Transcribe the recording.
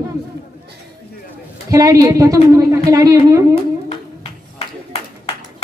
खेलाडी, प्रथम हुनुभएका खेलाडीहरू।